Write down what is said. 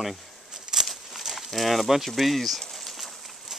And a bunch of bees.